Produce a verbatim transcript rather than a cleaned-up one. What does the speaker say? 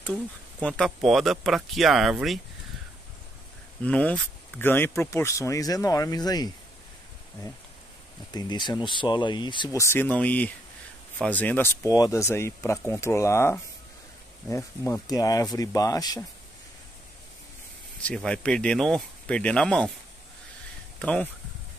Quanto à poda, para que a árvore não ganhe proporções enormes aí, né? A tendência no solo aí, se você não ir fazendo as podas aí para controlar, né, manter a árvore baixa, você vai perdendo, perdendo a mão. Então,